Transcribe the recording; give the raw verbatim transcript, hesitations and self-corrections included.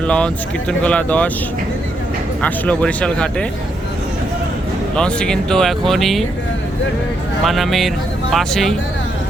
Launch Kirtankhola দশ আসলো বরিশাল ঘাটে। লঞ্চটি কিন্তু এখনই মানামির পাশেই।